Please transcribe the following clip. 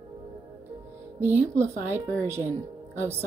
The Amplified Version of